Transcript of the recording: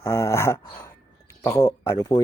Pako. Ano po.